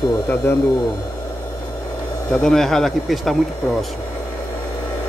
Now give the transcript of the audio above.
Tá dando errado aqui porque está muito próximo.